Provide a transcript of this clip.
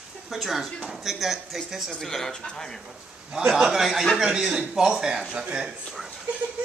Put your arms. Take that. Take this over here. Still got extra time here, bud. Oh, no, you're going to be using both hands, okay?